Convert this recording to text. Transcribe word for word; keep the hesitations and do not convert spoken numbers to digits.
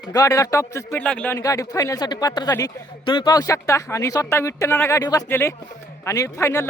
गाडीला टॉपचं स्पीड लागलं आणि गाडी फायनलसाठी पात्र झाली. तुम्ही पाहू शकता आणि स्वतः विठ्ठलाना गाडी बसलेले आणि फायनल.